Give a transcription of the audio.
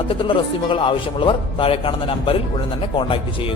അത്തരത്തിലുള്ള റെസ്യൂമുകൾ ആവശ്യമുള്ളവർ താഴെ കാണുന്ന നമ്പറിൽ ഉടൻ തന്നെ കോൺടാക്ട് ചെയ്യുക.